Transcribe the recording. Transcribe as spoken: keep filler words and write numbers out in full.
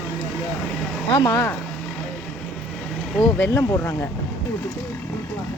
ஆமாம். ஓ, வெல்லம் போடுறாங்க.